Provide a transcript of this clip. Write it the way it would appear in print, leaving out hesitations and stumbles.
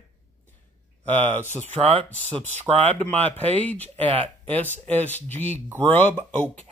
Subscribe to my page at SSG Grub OK.